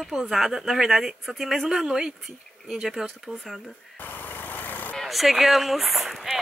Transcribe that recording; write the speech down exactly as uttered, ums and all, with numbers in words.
Pousada, na verdade, só tem mais uma noite e a gente vai pra outra pousada. Chegamos.